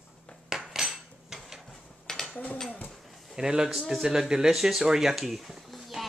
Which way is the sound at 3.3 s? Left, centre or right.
Centre.